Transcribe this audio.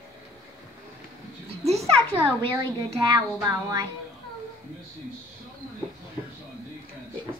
This is actually a really good towel, by the way.